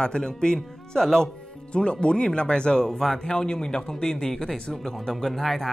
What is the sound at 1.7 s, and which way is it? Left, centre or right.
Speech, left.